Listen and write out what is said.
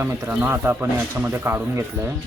मित्रांनो, आता आपण याच्यामध्ये काढून घेतलं आहे.